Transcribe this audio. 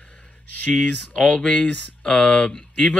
She's always, even